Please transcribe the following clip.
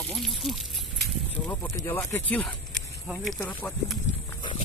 Insya Allah pakai jalak kecil. Alhamdulillah terdapat ini.